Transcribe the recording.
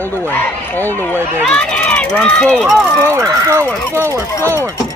All the way, baby. Run forward, forward, forward, forward, forward.